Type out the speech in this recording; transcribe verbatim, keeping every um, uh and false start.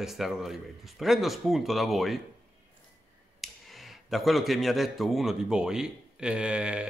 Esterno della Juventus. Prendo spunto da voi, da quello che mi ha detto uno di voi, eh,